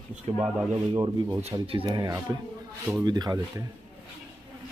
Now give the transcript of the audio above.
उसके बाद आ जाओ भाई, और भी बहुत सारी चीज़ें हैं यहाँ पे, तो वो भी दिखा देते हैं।